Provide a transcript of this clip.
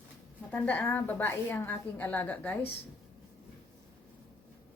Matanda na babae ang aking alaga, guys.